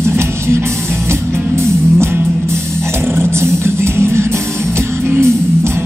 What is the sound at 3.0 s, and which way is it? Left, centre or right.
Music, right.